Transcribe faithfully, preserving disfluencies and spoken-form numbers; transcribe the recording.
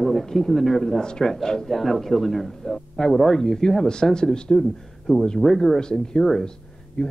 A little kink in the nerve and it'll stretch, and that'll kill the nerve. I would argue if you have a sensitive student who is rigorous and curious, you